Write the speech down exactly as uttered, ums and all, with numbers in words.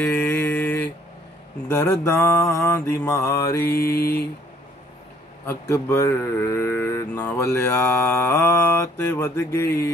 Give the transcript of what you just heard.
दर्दां दी मारी, अकबर ना वलिया ते वध गई।